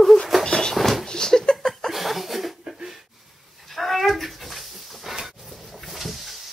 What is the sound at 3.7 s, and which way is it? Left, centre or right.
Dog, centre.